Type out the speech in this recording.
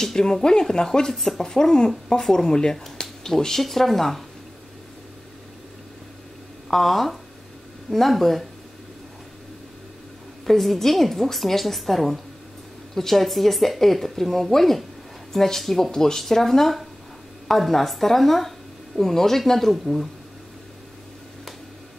Прямоугольника находится по формуле площадь равна А на Б. Произведение двух смежных сторон. Получается, если это прямоугольник, значит его площадь равна одна сторона умножить на другую.